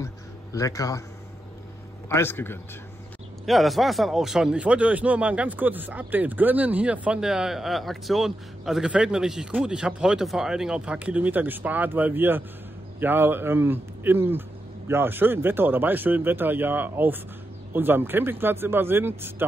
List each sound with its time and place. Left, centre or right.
0.0 s music: centre
2.0 s a man's voice: centre